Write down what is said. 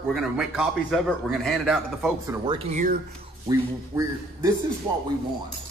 We're gonna make copies of it. We're gonna hand it out to the folks that are working here. This is what we want.